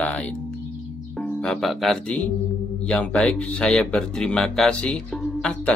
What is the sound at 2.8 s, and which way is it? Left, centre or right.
Speech, centre.